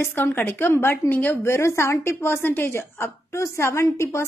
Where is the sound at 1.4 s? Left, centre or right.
Left.